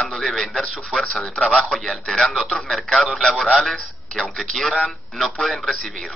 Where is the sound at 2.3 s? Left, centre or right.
Centre.